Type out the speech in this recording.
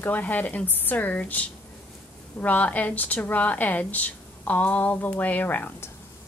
Go ahead and serge raw edge to raw edge all the way around.